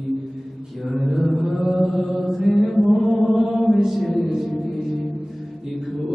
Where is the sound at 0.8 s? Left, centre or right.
Centre.